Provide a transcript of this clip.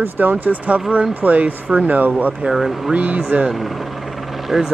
Don't just hover in place for no apparent reason. There's